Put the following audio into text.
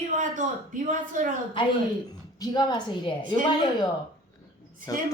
비 와도 비 와서라. 아이 비가 와서 이래. 여봐요요. 새.